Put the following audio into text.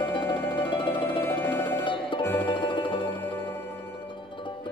(no speech)